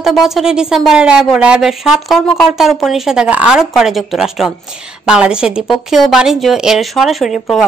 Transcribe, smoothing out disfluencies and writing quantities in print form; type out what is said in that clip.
বছরের ডিসেম্বরে র্যাব ও র্যাবের 7 কর্মকর্তার উপর নিষেধাজ্ঞা আরোপ করে যুক্তরাষ্ট্র। বাংলাদেশের দ্বিপক্ষীয় বাণিজ্য এর সরাসরি প্রভাব।